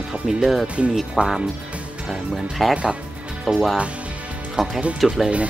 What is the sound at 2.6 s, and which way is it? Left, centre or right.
Speech, centre.